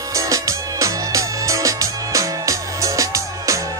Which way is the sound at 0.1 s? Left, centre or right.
Right.